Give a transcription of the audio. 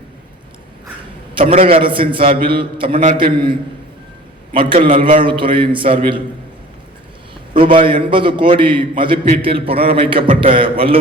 தமிழக அரசின் சார்பில், தமிழ்நாட்டின் மக்கள் நல்வாழ்வுத்துறையின் சார்பில் ரூபாய் 80 கோடி மதிப்பீட்டில் புனரமைக்கப்பட்ட.